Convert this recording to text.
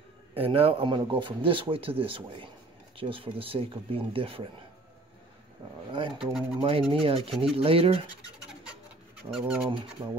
And now I'm gonna go from this way to this way, just for the sake of being different. All right, don't mind me, I can eat later. Although my